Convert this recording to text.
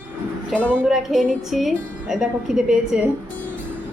চলো বন্ধুরা, খেয়ে নিচ্ছি। দেখো খিদে পেয়েছে।